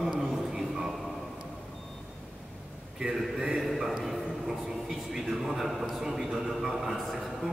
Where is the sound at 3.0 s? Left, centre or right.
Centre.